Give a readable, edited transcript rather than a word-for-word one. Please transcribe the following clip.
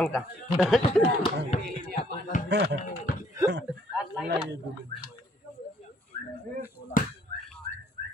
Ta.